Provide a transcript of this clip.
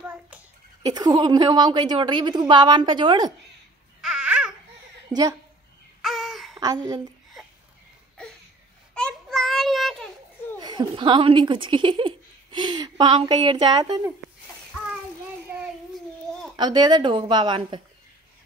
इतको मैं वहाँ कहीं जोड़ रही है, इतको बाबान पे जोड़ जा, आ जा जल्दी। पाम नहीं कुछ की, पाम का ये जाया था ना। अब दे दे ढोक बाबान पे।